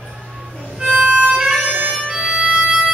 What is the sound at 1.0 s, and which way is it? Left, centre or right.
Harmonica, right.